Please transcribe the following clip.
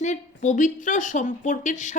পবিত্র সম্পর্কের।